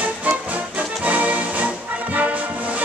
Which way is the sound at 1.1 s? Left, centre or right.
Right.